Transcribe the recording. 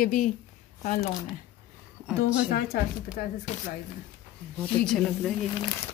ये भी लॉन है। 2450 इसका प्राइस है। बहुत अच्छा लग रहा है ये वाला।